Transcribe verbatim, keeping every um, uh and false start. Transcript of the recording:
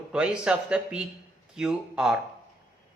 Twice of the P Q R.